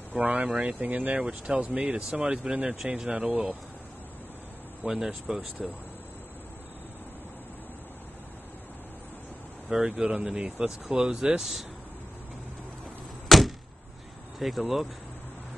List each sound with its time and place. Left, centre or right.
0.1 s speech: right
1.8 s speech: centre
4.8 s speech: centre
9.7 s speech: centre
13.3 s a sound: centre
14.4 s speech: centre